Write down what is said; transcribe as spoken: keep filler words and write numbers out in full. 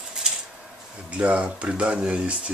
Для придания, естественно.